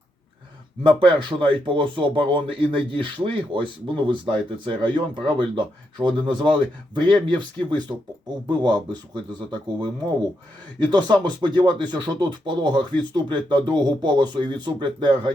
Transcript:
На першу навіть полосу оборони і не дійшли. Ось, ну, ви знаєте цей район, правильно, що вони назвали Врем'ївський виступ. Вбивав би, слухайте, за таку вимову. І то саме сподіватися, що тут в Пологах відступлять на другу полосу і відступлять.